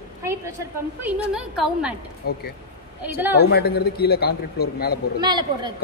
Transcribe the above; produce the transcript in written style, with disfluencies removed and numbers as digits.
High pressure pump, இன்னொன்று கவு mat. Okay. இதெல்லாம் கவு மேட்டுங்கிறது கீழே கான்கிரீட் ஃப்ளோருக்கு மேலே போடுறது. மேலே போடுறது.